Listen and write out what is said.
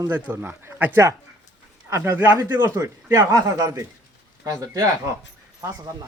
যাইতো না। আচ্ছা, আপনার যদি আপত্তি করছো, টিয়া 5000 দিন। 5000 টাকা? হ্যাঁ। 5000 না।